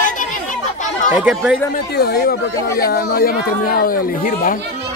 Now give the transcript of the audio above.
Es que Peida metido ahí, va, porque no habíamos terminado de elegir, va.